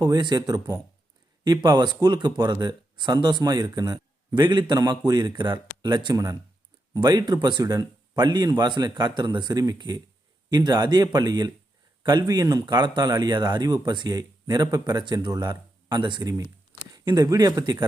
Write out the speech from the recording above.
அப்போவே சேர்த்துருப்போம். இப்போ அவள் ஸ்கூலுக்கு போகிறது சந்தோஷமாக இருக்குன்னு வெகுளித்தனமாக கூறியிருக்கிறார் லட்சுமணன். வயிற்று பசியுடன் பள்ளியின் வாசலில் காத்திருந்த சிறுமிக்கு இன்று அதே பள்ளியில் கல்வி என்னும் காலத்தால் அழியாத அறிவு பசியை நிரப்ப பெறச் சென்றுள்ளார் அந்த சிறுமி. இந்த வீடியோ பற்றி.